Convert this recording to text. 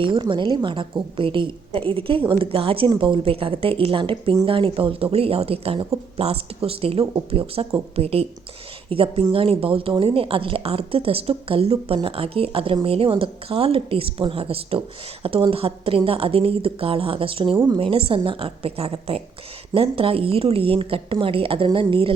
ದೇವ್ರ ಮನೇಲಿ ಮಾಡೋಕ್ಕೆ ಹೋಗಬೇಡಿ. ಇದಕ್ಕೆ ಒಂದು ಗಾಜಿನ ಬೌಲ್ ಬೇಕಾಗುತ್ತೆ, ಇಲ್ಲಾಂದರೆ ಪಿಂಗಾಣಿ ಬೌಲ್ ತೊಗೊಳ್ಳಿ. ಯಾವುದೇ ಕಾರಣಕ್ಕೂ ಪ್ಲಾಸ್ಟಿಕ್ಕು ಸ್ಟೀಲು ಉಪಯೋಗ್ಸೋಕೆ ಹೋಗಬೇಡಿ. ಈಗ ಪಿಂಗಾಣಿ ಬೌಲ್ ತೊಗೊಂಡಿದ್ದೀನಿ, ಅದರಲ್ಲಿ ಅರ್ಧದಷ್ಟು ಕಲ್ಲುಪ್ಪನ್ನು ಹಾಕಿ ಅದರ ಮೇಲೆ ಒಂದು 1/4 ಟೀ ಸ್ಪೂನ್ ಆಗಷ್ಟು ಅಥವಾ ಒಂದು 10ರಿಂದ 15 ಕಾಳು ಆಗಷ್ಟು ನೀವು ಮೆಣಸನ್ನು ಹಾಕಬೇಕಾಗತ್ತೆ. ನಂತರ ಈರುಳ್ಳಿ ಏನು ಕಟ್ ಮಾಡಿ ಅದನ್ನು ನೀರಲ್ಲಿ.